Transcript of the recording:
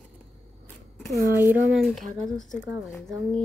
와, 이러면 갸라도스가 완성이.